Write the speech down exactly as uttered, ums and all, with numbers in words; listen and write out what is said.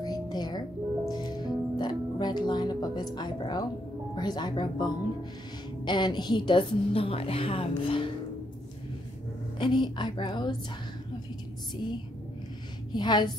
Right there, that red line above his eyebrow, or his eyebrow bone, and he does not have any eyebrows. I don't know if you can see. He has